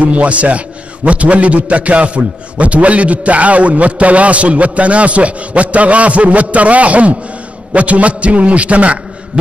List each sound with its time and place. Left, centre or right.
0.0 s a man's voice: right